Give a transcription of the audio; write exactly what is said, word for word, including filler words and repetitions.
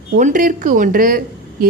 ஒன்றிற்கு ஒன்று.